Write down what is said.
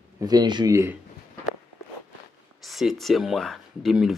20 jiyè, setyèm mwa 2020.